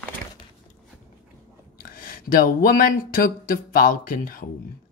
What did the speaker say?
The woman took the falcon home.